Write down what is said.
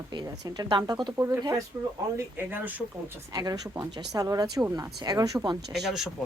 পেয়ে যাচ্ছেন। এটার দামটা কত পড়বে ভাইয়া? প্রাইস পড়বে অনলি 1150। 1150। সালোয়ার আছে, ওড়না আছে। 1150। 1150।